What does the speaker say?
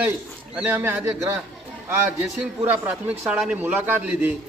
લઈ અને અમે આજે આ જયસિંહપુરા પ્રાથમિક શાળાની મુલાકાત લીધી.